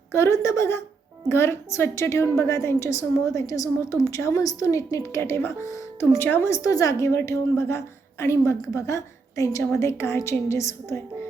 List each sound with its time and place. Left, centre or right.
0.1 s a woman's voice: left
5.7 s speech: left
6.1 s a woman's voice: left
6.5 s speech: left
7.1 s a woman's voice: left